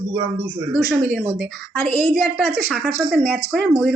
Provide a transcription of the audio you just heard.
2 গ্রাম 200। 200 মিলির মধ্যে। আর এই যে একটা আছে শাখার সাথে ম্যাচ করে ময়ূর।